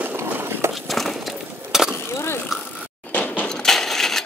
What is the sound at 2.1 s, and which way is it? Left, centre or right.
Vehicle, left.